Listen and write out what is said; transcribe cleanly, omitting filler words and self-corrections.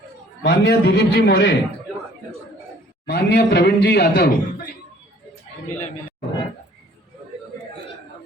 माननीय दिलीपजी मोरे, माननीय प्रवीणजी यादव.